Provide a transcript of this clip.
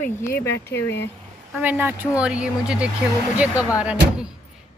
ये बैठे हुए हैं और मैं नाचूं और ये मुझे देखे, वो मुझे गवारा नहीं।